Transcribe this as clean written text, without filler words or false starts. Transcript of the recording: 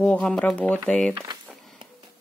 Богом работает.